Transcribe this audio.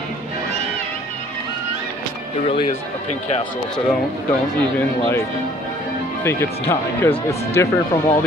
It really is a pink castle, so don't even like think it's not, because it's different from all the